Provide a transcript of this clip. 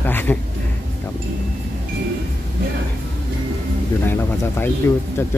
ครับ อยู่ไหนเราภาษาไทยอยู่จะเจ